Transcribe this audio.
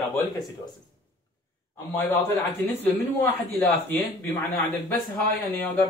Metabolic acidosis. اما إذا طلعت النسبة من 1 إلى 2، بمعنى عندك بس high anion gap.